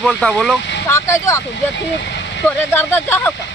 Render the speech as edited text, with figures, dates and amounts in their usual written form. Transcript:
बोलता वो लोग? का कह दो तू देखी तोरे गर्दन जाहो का।